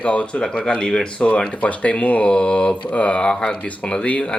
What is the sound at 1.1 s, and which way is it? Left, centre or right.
Speech, left.